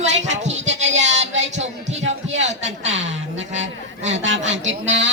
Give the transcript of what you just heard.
ไว้ขับขี่จักรยานไว้ชมที่ท่องเที่ยวต่างๆนะคะตามอ่างเก็บน้ำ